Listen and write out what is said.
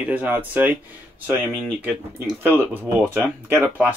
I'd say. So I mean, you can fill it with water, get a plastic.